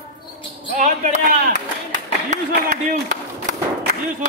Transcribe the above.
बहुत बढ़िया। ड्यूस होगा, ड्यूस। ड्यूस।